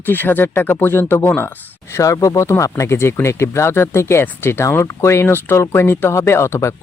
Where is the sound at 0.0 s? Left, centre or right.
Left.